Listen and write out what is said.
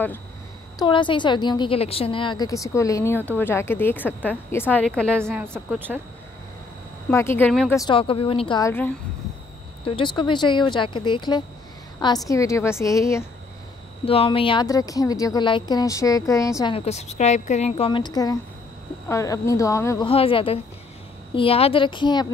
और थोड़ा सा ही सर्दियों की कलेक्शन है, अगर किसी को लेनी हो तो वो जाके देख सकता है। ये सारे कलर्स हैं, सब कुछ है। बाकी गर्मियों का स्टॉक अभी वो निकाल रहे हैं, तो जिसको भी चाहिए वो जाके देख ले। आज की वीडियो बस यही है। दुआओं में याद रखें, वीडियो को लाइक करें, शेयर करें, चैनल को सब्सक्राइब करें, कमेंट करें और अपनी दुआओं में बहुत ज़्यादा याद रखें। अपना।